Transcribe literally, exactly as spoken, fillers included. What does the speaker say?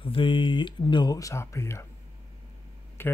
the Notes app here. Okay.